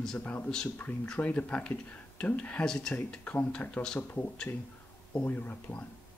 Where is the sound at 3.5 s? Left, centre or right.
Left.